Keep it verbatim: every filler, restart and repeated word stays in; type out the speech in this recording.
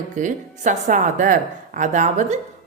சசாதர், அதாவது.